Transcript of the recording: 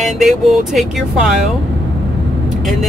And they will take your file and